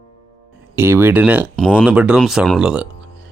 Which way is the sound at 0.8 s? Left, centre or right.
Centre.